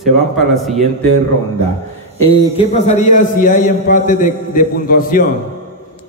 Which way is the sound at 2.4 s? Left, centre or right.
Left.